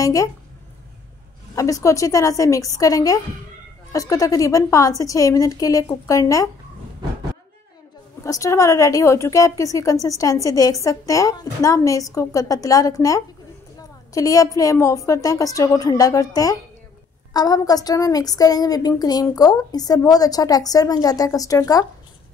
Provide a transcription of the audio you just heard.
अब इसको अच्छी तरह से मिक्स करेंगे। उसको तकरीबन 5 से 6 मिनट के लिए कुक करना है। कस्टर्ड हमारा रेडी हो चुका है। आप इसकी कंसिस्टेंसी देख सकते हैं, इतना हमने इसको पतला रखना है। चलिए अब फ्लेम ऑफ करते हैं, कस्टर्ड को ठंडा करते हैं। अब हम कस्टर्ड में मिक्स करेंगे व्हिपिंग क्रीम को। इससे बहुत अच्छा टेक्सचर बन जाता है कस्टर्ड का।